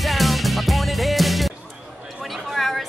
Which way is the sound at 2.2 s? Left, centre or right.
Centre.